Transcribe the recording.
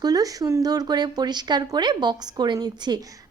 গুলো সুন্দর করে পরিষ্কার করে বক্স করে নিচ্ছি।